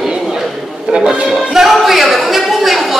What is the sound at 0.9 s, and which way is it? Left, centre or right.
Music, right.